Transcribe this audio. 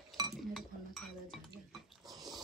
मेरो फोनमा चार्जर छ क्या।